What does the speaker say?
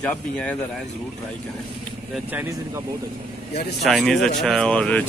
जब भी आए इधर आए, ज़रूर ट्राई करें। चाइनीज़ इनका बहुत अच्छा है। चाइनीज़ अच्छा है और।